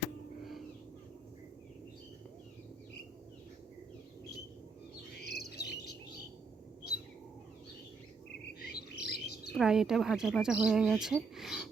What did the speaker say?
প্রায় এটা ভাজা ভাজা হয়ে গেছে।